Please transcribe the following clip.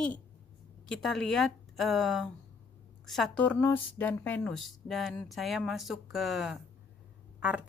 Kita lihat Saturnus dan Venus, dan saya masuk ke.